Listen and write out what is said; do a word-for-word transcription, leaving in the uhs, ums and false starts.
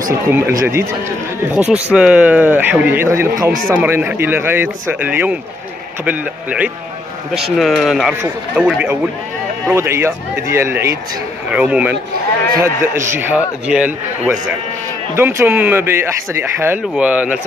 يوصلكم الجديد بخصوص حول العيد. غادي نبقاو مستمرين إلى غاية اليوم قبل العيد باش نعرفوا أول بأول الوضعية ديال العيد عموما في هذه الجهة ديال وزان. دمتم بأحسن حال ونلتقي.